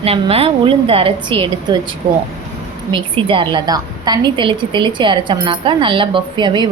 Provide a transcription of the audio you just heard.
நம்ம உளுந்து அரைச்சி எடுத்து வச்சுக்குவோம். மிக்சி ஜாரில் தான் தண்ணி தெளித்து தெளித்து அரைச்சோம்னாக்கா நல்லா பஃபியாகவே.